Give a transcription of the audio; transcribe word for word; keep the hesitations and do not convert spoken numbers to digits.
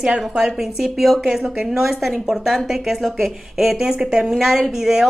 A lo mejor al principio qué es lo que no es tan importante, qué es lo que eh, tienes que terminar el video.